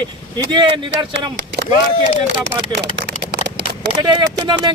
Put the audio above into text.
ఇదే నిదర్శనం భారతీయ జనతా పార్టీలో. ఒకటే చెప్తున్నాం మేము.